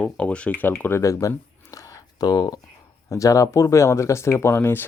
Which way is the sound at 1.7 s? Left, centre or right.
Left.